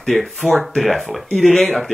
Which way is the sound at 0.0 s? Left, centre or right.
Centre.